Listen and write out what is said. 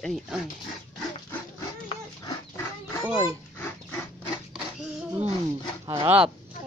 Ay, ay. Oy. Harap.